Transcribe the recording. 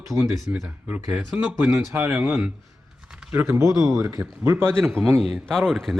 두 군데 있습니다. 이렇게 선루프 있는 차량은 이렇게 모두 이렇게 물 빠지는 구멍이 따로 이렇게.